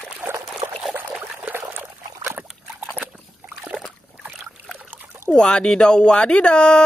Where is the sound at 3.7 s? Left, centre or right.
Right.